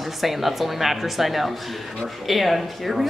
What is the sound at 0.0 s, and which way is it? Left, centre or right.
Speech, centre.